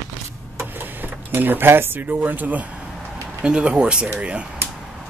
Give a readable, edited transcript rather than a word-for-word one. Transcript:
Then your pass-through door into the horse area.